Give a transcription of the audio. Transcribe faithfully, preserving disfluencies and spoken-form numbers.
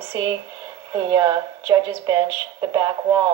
See the uh, judge's bench, the back wall.